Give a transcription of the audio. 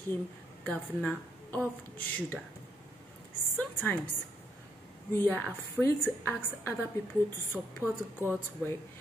Governor of Judah. Sometimes we are afraid to ask other people to support God's work.